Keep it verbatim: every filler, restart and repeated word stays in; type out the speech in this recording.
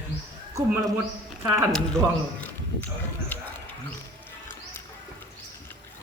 คุ้มมาละมดข้านดวง